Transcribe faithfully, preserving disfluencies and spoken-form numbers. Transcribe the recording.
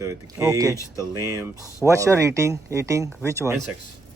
The, the cage, the lamps. all What's your eating? Eating which one? Insects.